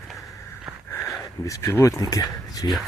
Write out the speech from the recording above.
Безпілотники чи як.